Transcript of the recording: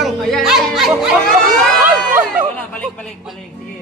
Ayan. Wala, balik, balik, balik. Sige.